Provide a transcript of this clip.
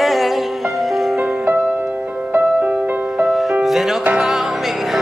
Then he'll call me.